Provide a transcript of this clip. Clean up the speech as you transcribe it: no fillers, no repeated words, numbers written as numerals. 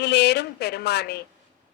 மயிலேறும் பெருமானே.